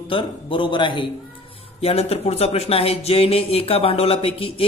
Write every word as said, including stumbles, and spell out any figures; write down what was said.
उत्तर बरोबर आहे. यानंतर पुढचा प्रश्न आहे, जयने एका भांडवलापैकी.